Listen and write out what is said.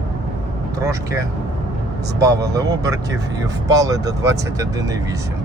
Трошки збавили обертів і впали до 21,8.